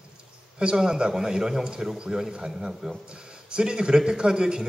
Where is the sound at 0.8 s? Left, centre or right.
Centre.